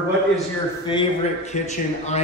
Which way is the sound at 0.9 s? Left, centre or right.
Left.